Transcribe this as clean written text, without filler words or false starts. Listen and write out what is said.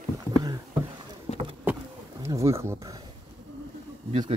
Выхлоп. Без